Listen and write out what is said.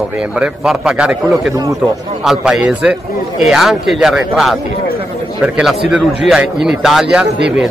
Novembre, far pagare quello che è dovuto al paese e anche gli arretrati, perché la siderurgia in Italia deve